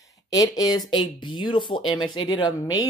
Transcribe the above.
It is a beautiful image. They did an amazing